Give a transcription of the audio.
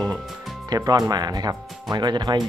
เทฟลอนมานะครับ มันก็จะทำให้